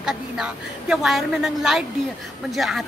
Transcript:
दिना, ते वायरमॅनाक लायट दी म्हणजे.